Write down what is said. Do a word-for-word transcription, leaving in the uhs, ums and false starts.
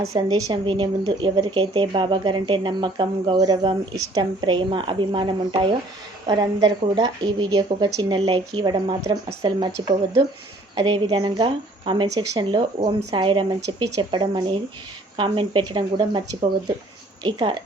ఆ సందేశం వినే ముందు ఎవరికైతే బాబాగారంటే నమ్మకం, గౌరవం, ఇష్టం, ప్రేమ, అభిమానం ఉంటాయో వారందరూ కూడా ఈ వీడియోకు ఒక చిన్న లైక్ ఇవ్వడం మాత్రం అస్సలు మర్చిపోవద్దు. అదేవిధంగా కామెంట్ సెక్షన్లో ఓం సాయిరామ్ అని చెప్పి చెప్పడం అనేది కామెంట్ పెట్టడం కూడా మర్చిపోవద్దు. ఇక.